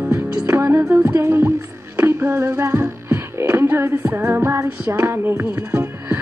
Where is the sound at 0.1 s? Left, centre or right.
Right.